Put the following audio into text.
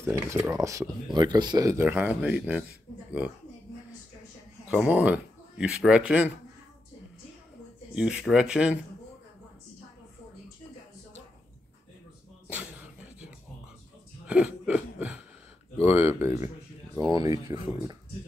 Things are awesome. Like I said, they're high maintenance. Look. Come on. You stretching? You stretching? Go ahead, baby. Go on, eat your food.